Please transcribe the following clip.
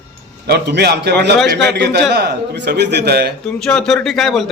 त्यामुळे तुम्ही आमच्याकडनं Authorize का पेमेंट घेताय ना, तुम्ही सर्व्हिस देताय. तुमची ऑथॉरिटी काय बोलताय?